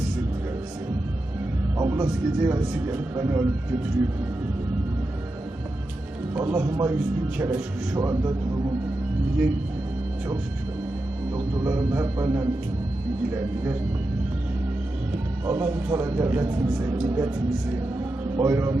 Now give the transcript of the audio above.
Ettiler bizi. Ambulans gece yarısı gelip beni alıp götürüyordu. Allah'ıma 100.000 kere şükür, şu anda durumum iyi. Çok şükür. Doktorlarım hep benden ilgilendiler. Allah-u Teala devletimizi, milletimizi, bayrağımızı.